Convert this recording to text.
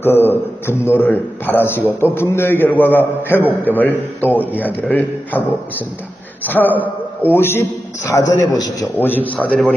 그 분노를 발하시고 또 분노의 결과가 회복됨을 또 이야기를 하고 있습니다. 54절에 보십시오. 54절에 보니까.